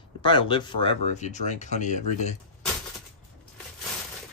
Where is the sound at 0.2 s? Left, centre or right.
Centre.